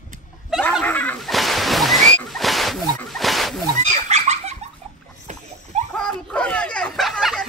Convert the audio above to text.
Come, come again, come again.